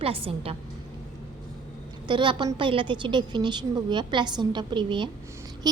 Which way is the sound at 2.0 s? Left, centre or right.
Centre.